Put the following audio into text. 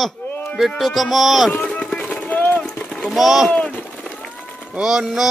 Bittu, come on, come on. Oh no.